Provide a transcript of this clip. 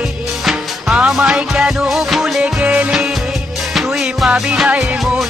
আমায় কেন ভুলে গেলি? তুই পাবি না। মন।